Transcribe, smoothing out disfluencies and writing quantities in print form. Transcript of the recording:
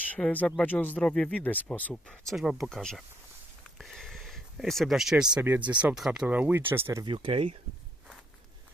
Zadbać o zdrowie w inny sposób. Coś Wam pokażę. Ja jestem na ścieżce między Southampton a Winchester w UK.